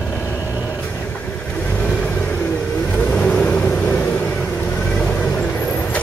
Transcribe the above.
(no speech)